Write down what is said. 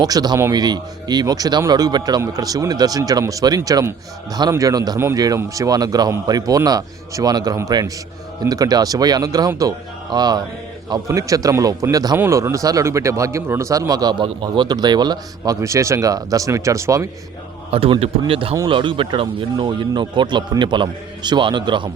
మోక్షధామం ఇది. ఈ మోక్షధామంలో అడుగు పెట్టడం, ఇక్కడ శివుని దర్శించడం, స్మరించడం, దానం చేయడం, ధర్మం చేయడం శివానుగ్రహం, పరిపూర్ణ శివానుగ్రహం ఫ్రెండ్స్. ఎందుకంటే ఆ శివయ్య అనుగ్రహంతో ఆ పుణ్యక్షేత్రంలో, పుణ్యధామంలో రెండుసార్లు అడుగుపెట్టే భాగ్యం, రెండుసార్లు మాకు ఆ భగవంతుడి దయ వల్ల మాకు విశేషంగా దర్శనమిచ్చాడు స్వామి. అటువంటి పుణ్యధామంలో అడుగుపెట్టడం ఎన్నో ఎన్నో కోట్ల పుణ్యఫలం, శివ అనుగ్రహం.